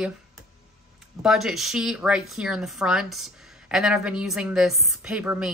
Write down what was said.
Budget sheet right here in the front. And then I've been using this Papermate